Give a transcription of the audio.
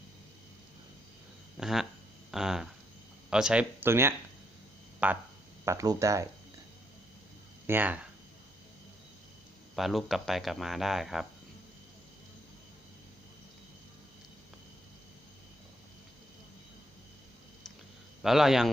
นะฮะ เราใช้ตัวเนี้ย ปัดรูปได้ เนี่ย ปัดรูปกลับไปกลับมาได้ครับ แล้วเรายัง